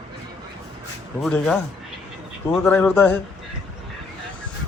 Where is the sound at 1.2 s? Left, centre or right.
Centre.